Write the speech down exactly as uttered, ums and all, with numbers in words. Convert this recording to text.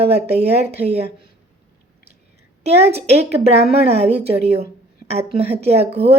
તૈયાર થયા. ત્યાં જ એક બ્રાહ્મણ આવી ચડ્યો. આત્મહત્યા ઘોર.